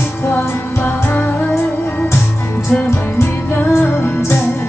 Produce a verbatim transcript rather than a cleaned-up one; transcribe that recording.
ความหมาย เธอไม่มีน้ำใจ